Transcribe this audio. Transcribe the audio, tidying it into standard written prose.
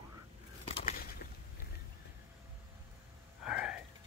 All right.